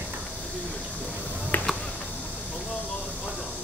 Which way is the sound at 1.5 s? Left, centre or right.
Left.